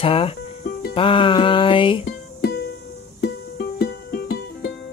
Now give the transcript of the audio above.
Bye.